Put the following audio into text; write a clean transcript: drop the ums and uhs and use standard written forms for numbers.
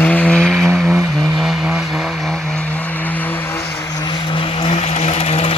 (no speech)